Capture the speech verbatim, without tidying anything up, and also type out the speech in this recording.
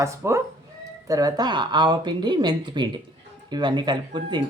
పసుపు, తర్వాత ఆవపిండి, మెంతిపిండి ఇవన్నీ కలుపుకుని.